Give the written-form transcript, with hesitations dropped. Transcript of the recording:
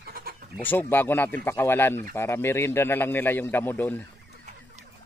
Busog bago natin pakawalan para merienda na lang nila yung damo doon.